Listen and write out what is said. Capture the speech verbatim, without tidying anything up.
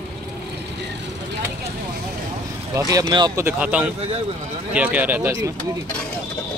बाकी अब मैं आपको दिखाता हूँ क्या क्या रहता है इसमें।